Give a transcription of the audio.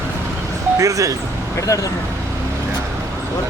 തീർച്ചയായും. എടുത്തോ.